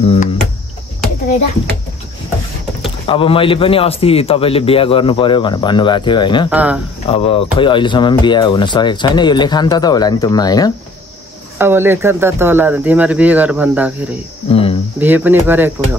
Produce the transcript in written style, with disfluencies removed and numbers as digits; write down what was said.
अब मैले पनि अस्ति तपाईँले बिहा गर्नु पर्यो भनेर भन्नुभएको थियो होइन? अब खै अहिलेसम्म पनि बिहा हुन सकेको छैन। यो लेखान्त त होला नि तुम्मा होइन? अब लेखान्त त होला, तिमीहरू बिहे गर भन्दाखेरि बिहे पनि गरेको हो।